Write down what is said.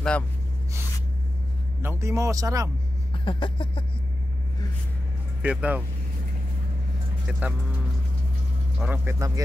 Vietnam. Nong Timo Saram. Vietnam. Vietnam, orang Vietnam.